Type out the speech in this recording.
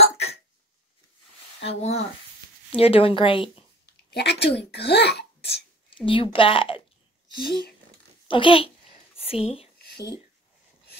Look. I want. You're doing great. Yeah, I'm doing good. You bet. Yeah. Okay. C. C.